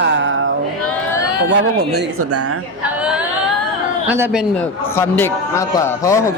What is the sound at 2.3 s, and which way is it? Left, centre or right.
Speech, right.